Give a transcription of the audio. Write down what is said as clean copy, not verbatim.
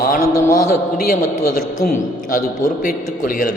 ஆனந்தமாக குடியமர்த்துவதற்கும் அது பொறுப்பேற்றுக் கொள்கிறது.